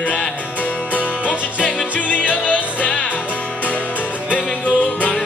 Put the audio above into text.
Right. Won't you take me to the other side? Let me go running.